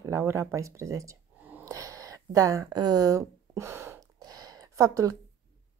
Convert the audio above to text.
La ora 14. Da, faptul